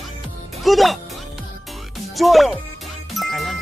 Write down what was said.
구독! 좋아요!